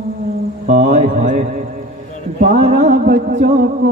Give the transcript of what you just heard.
हाय हाय। 12 बच्चों को।